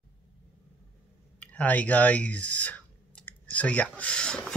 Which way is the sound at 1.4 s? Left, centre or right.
Centre.